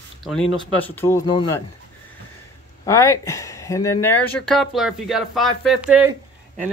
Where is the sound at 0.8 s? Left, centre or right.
Centre.